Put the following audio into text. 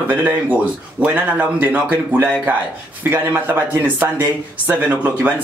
Velela ingozi wena nala umndeni wakho enigulayo ekhaya, fikani emahlabathini Sunday 7 o'clock ibani.